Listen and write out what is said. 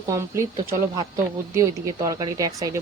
Complete. তো চলো ভাতটা উপর দিয়ে ওইদিকে তরকারিটা এক সাইডে।